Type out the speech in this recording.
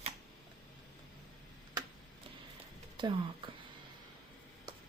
Так.